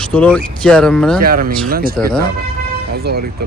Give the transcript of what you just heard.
To'lov 2,5 bilan 2,5 ming bilan chiqib ketadi. Hozir oylik.